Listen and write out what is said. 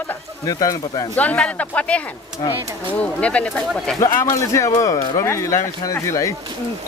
नेताले पत्याएन, जनताले त पत्याएन। हो, नेताले पत्याएन। ल आमाले चाहिँ अब रवि लामिछानेजीलाई।